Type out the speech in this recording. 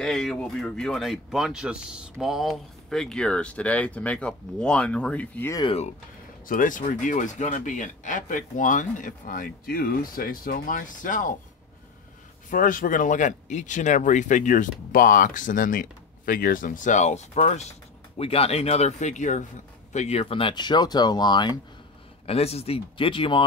Today we'll be reviewing a bunch of small figures today to make up one review. So this review is going to be an epic one, if I do say so myself. First, we're going to look at each and every figure's box and then the figures themselves. First, we got another figure from that Shoto line, and this is the Digimon.